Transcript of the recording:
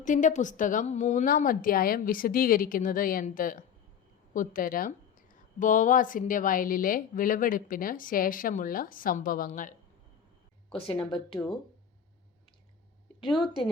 രൂത്തിന്റെ പുസ്തകം മൂന്നാം അധ്യായം വിശദീകരിക്കുന്നത് എന്ത്? ഉത്തരം: ബോവാസിന്റെ വയലിലെ വിളവെടുപ്പിന് ശേഷമുള്ള സംഭവങ്ങൾ. Question number 2. രൂത്തിന്.